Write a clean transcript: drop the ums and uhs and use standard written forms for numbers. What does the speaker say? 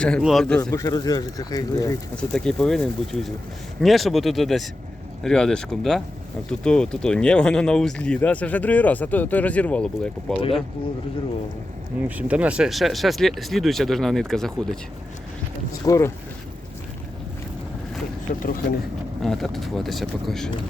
Ладно, бо ще розв'яжеться, хай лежить. Оце такий повинен бути узіл. Ні, щоб тут десь рядишком, да? А тут, ні, воно на узлі, да? Це вже другий раз, а то розірвало було, як попало, да? Було розірвало. Ну, в общем, там ще слідуюча должна нитка заходить. Скоро. Ще трохи не. А, та тут хватиться поки що.